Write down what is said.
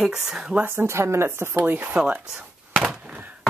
Takes less than 10 minutes to fully fill it.